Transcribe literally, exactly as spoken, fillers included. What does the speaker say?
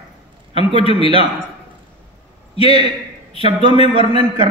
हमको जो मिला, ये शब्दों में वर्णन कर।